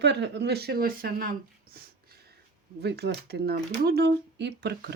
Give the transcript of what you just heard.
Тепер лишилося нам викласти на блюдо і прикрасити.